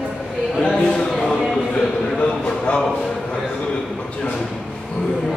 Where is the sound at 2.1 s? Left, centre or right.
Left.